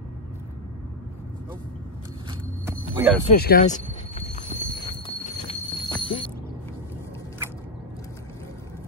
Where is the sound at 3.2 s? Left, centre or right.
Left.